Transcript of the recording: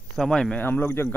समय में हम लोग जो।